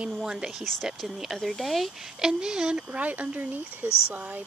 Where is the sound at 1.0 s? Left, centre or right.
Centre.